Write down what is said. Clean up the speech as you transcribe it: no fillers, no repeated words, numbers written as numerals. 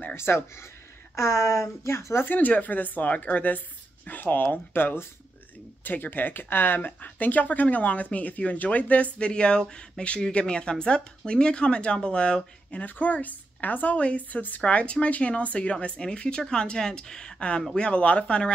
there. So yeah, so that's going to do it for this vlog or this haul, both. Take your pick. Thank y'all for coming along with me. If you enjoyed this video, make sure you give me a thumbs up, leave me a comment down below, and of course, as always, subscribe to my channel so you don't miss any future content. We have a lot of fun around.